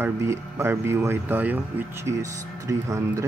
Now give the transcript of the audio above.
RBY tayo, which is 300.